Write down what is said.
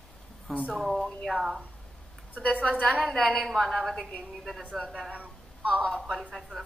Okay. So yeah, so this was done, and then in 1 hour they gave me the result that I'm qualified for the